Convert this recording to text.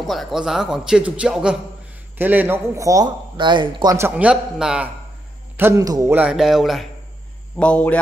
Lại có giá khoảng trên chục triệu cơ. Thế nên nó cũng khó. Đây, quan trọng nhất là thân thủ này đều này, bầu đẹp.